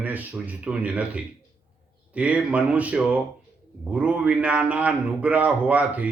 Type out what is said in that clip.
સૂઝતું જ નથી. તે મનુષ્યો ગુરુ વિનાના નુગરા હોવાથી.